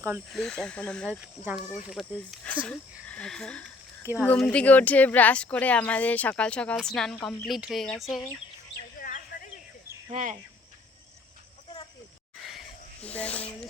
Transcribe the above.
Complete. এখন আমরা জামা কাপড় শুকাতে যাচ্ছি। দেখো কি ভালো। ঘুম থেকে উঠে ব্রাশ করে আমাদের সকাল সকাল স্নান কমপ্লিট হয়ে গেছে। হ্যাঁ, তো এখন আমাদের।